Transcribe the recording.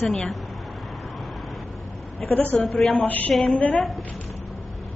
Ecco, adesso noi proviamo a scendere.